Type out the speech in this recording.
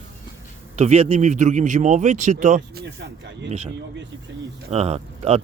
To w jednym i w drugim zimowy, czy to? Jest mieszanka, jęczmień, owies i pszenica. Aha, a